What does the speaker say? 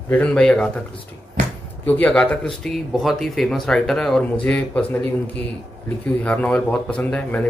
Written by Agatha Christie. क्योंकि Agatha Christie बहुत ही famous writer है और मुझे पर्सनली उनकी लिखी हुई हर नॉवेल बहुत पसंद है। मैंने